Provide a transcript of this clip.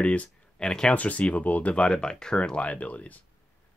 And accounts receivable divided by current liabilities.